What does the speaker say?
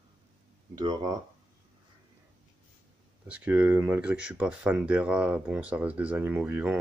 De rats. Parce que malgré que je suis pas fan des rats, bon, ça reste des animaux vivants.